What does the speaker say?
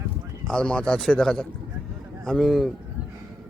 আর মাছ আছে, দেখা যাক। আমি।